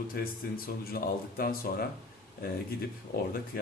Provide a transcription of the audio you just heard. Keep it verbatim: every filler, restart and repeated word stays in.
Testin sonucunu aldıktan sonra e, gidip orada.